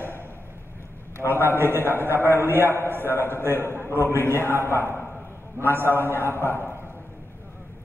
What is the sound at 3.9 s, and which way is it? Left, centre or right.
Speech, right.